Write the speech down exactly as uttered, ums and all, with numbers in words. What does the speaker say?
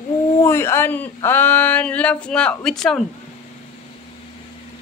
Uy, an, an laugh nga with sound.